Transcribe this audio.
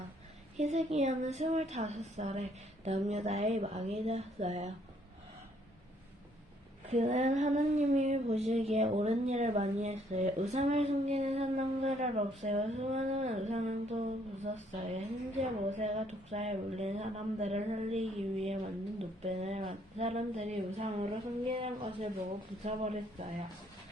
히스기야는 25살에 남유다의 왕이 되었어요. 그는 하나님이 보시기에 옳은 일을 많이 했어요. 우상을 섬기는 산당들을 없애고 수많은 우상도 부쉈어요. 심지어 모세가 독사에 물린 사람들을 살리기 위해 만든 놋뱀을 사람들이 우상으로 섬기는 것을 보고 부숴버렸어요.